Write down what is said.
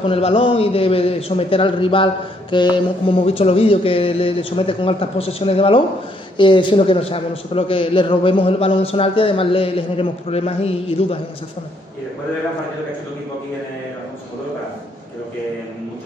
Con el balón y de someter al rival, que como hemos visto en los vídeos, que le somete con altas posesiones de balón, sino que no seamos nosotros lo que le robemos el balón en zona alta y además le generemos problemas y dudas en esa zona. Y después del gran partido que ha hecho tu equipo aquí en el Alfonso Murueta, creo que muchos